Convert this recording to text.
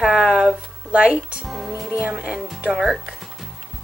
Have light, medium, and dark.